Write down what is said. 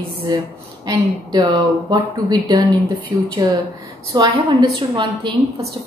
And what to be done in the future. So I have understood one thing. First of